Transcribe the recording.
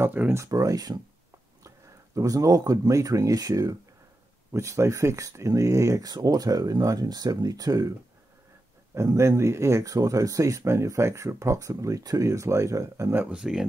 Their inspiration. There was an awkward metering issue which they fixed in the EX Auto in 1972, and then the EX Auto ceased manufacture approximately 2 years later, and that was the end.